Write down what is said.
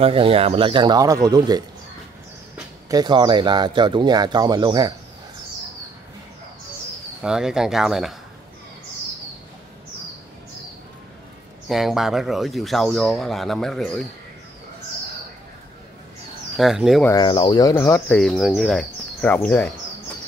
Căn nhà mình lên căn đó đó cô chú anh chị. Cái kho này là chờ chủ nhà cho mình luôn ha. Đó, cái căn cao này nè, ngang 3,5 m, chiều sâu vô là 5,5 m ha. Nếu mà lộ giới nó hết thì như này, rộng như thế này.